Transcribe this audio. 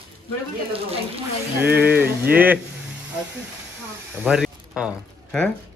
ये भर हाँ। है।